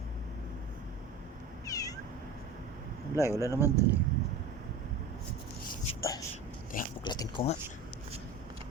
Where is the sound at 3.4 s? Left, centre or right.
Centre.